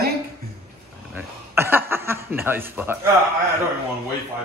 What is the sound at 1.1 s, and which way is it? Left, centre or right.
Speech, centre.